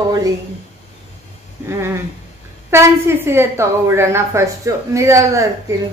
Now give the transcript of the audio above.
ತಗೊಳ್ಳಿ. ಫ್ಯಾನ್ಸಿ ಸೀರೆ ತಗೊಬಿಡೋಣ first, mirror ವರ್ಕಿಂದು.